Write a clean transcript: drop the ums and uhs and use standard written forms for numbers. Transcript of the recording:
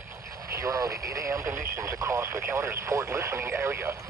Here are the 8 a.m. conditions across the Coudersport listening area.